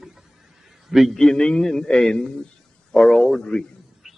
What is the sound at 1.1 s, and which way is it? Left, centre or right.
A man's voice, centre.